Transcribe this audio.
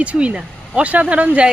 কিছুই না, অসাধারণ জায়গা।